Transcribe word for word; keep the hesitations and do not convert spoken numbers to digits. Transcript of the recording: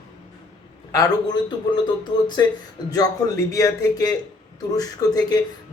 আরও গুরুত্বপূর্ণ তথ্য হচ্ছে, যখন লিবিয়া থেকে, তুরস্ক থেকে।